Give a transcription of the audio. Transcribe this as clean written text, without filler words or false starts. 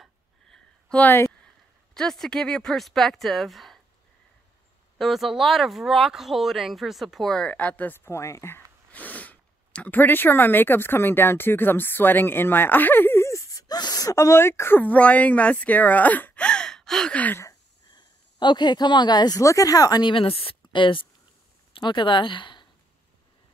Like, just to give you perspective, there was a lot of rock holding for support at this point. I'm pretty sure my makeup's coming down too because I'm sweating in my eyes. I'm like crying mascara. Oh God. Okay, come on guys. Look at how uneven this is. Look at that.